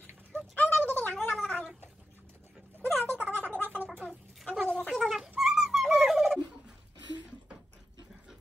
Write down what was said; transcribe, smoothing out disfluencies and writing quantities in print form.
Ay, gigising lang. Wala mo na kaya. Dito lang, TikTok.